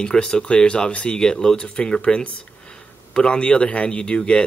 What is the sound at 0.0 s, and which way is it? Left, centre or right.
Speech, centre.